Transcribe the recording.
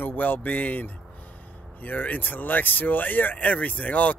Well-being, your intellectual, your everything, all